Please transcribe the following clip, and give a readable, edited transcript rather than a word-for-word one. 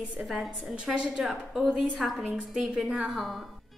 Events and treasured up all these happenings deep in her heart.